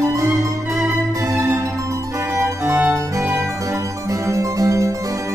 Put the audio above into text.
(no speech)